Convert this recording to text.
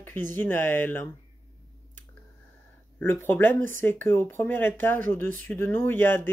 Cuisine à elle. Le problème, c'est qu'au premier étage, au-dessus de nous, il y a des